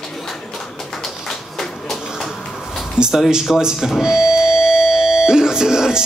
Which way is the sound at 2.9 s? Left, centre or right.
Centre.